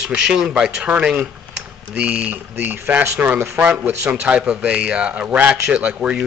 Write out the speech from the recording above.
Machine by turning the fastener on the front with some type of a ratchet like we're